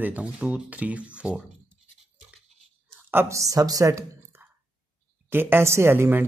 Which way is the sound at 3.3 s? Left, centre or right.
Right.